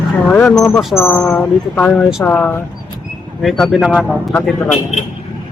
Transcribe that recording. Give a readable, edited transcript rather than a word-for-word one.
So ayun mga boss, dito tayo ngayon sa may tabi ng katedral.